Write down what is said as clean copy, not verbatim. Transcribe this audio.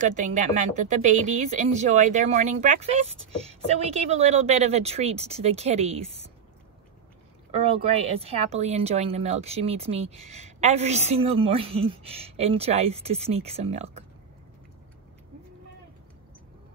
Good thing that meant that the babies enjoyed their morning breakfast, so we gave a little bit of a treat to the kitties. Earl Grey is happily enjoying the milk. She meets me every single morning and tries to sneak some milk.